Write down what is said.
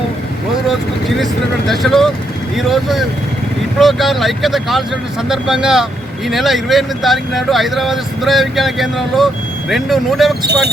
రోజు రోజుకు క్షీణిస్తున్నటువంటి దశలో ఈరోజు విప్లవకారుల ఐక్యత కావాల్సిన సందర్భంగా ఈ నెల 28 తారీఖు నాడు హైదరాబాద్ సుందరయ్య విజ్ఞాన కేంద్రంలో రెండు న్యూ డెమోక్రసీ.